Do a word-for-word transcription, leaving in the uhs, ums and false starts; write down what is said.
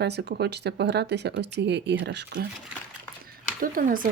Песику хочеться погратися ось цією іграшкою. Тут у нас.